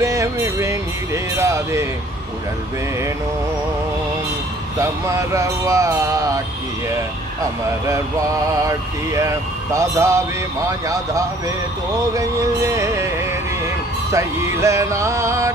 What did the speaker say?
விழ்வேன் நீரேறாதே உழல்வேனோ. தமரவாக்கிய அமரர் வாழ்த்திய தாதாவே மாயாதாவே தோகையில் ஏறி சயில.